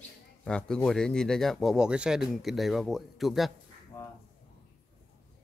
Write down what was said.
À, cứ ngồi thế nhìn đây nhá, bỏ cái xe đừng đẩy vào vội, chụp nhá. Vâng.